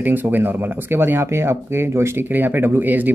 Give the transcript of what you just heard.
Settings हो गई normal. उसके बाद यहाँ पे आपके जॉयस्टिक के लिए यहाँ पे WASD।